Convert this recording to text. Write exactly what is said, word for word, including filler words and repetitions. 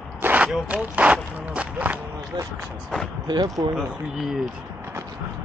Я упал так на наш, на наждачку сейчас. Да я понял. Охуеть.